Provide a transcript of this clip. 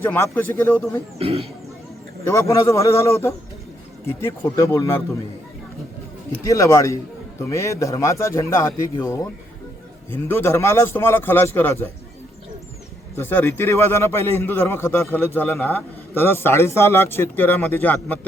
माफ कसे केले हो तुम्ही? तेव्हा कोणाचं भलं झालं होतं? किती खोटं बोलणार तुम्ही, किती लबाडी. तुम्ही धर्माचा झेंडा हाती घेऊन हिंदू धर्मालाच तुम्हाला खलास करायचं आहे. जसं रीतिरिवाजानं पहिले हिंदू धर्म खलास झाला ना, तसा 6.5 लाख शेतकऱ्यामध्ये जे आत्महत्या.